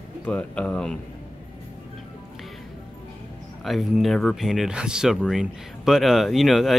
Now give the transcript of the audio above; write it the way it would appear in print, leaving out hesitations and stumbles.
But I've never painted a submarine. But you know, I